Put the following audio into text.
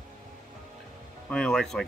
I only likes like